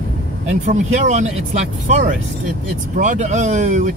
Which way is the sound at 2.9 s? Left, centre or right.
Right.